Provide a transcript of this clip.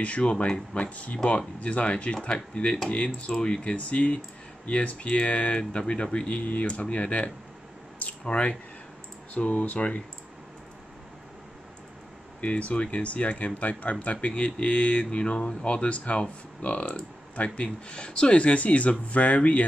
Issue on my keyboard. Just now I actually typed it in, so you can see ESPN, WWE or something like that. Alright, so sorry. Okay, so you can see I'm typing it in, you know, all this kind of typing. So as you can see, it